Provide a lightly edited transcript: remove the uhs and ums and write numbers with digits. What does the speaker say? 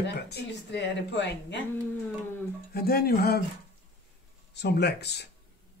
Illustrere poenget. And then you have some legs.